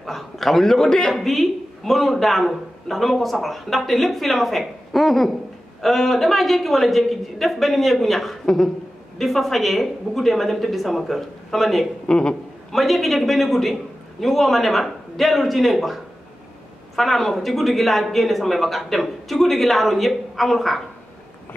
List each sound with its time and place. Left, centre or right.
0.0 s a man's voice: centre
1.1 s a man's voice: centre
12.1 s a man's voice: centre
12.7 s a man's voice: centre